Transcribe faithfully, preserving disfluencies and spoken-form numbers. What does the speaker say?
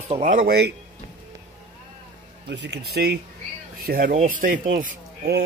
A lot of weight. As you can see, she had all staples all.